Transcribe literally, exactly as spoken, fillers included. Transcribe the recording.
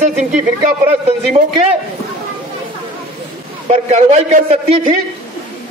इनकी फिरका परस्त तंजीमों के पर कार्रवाई कर सकती थी।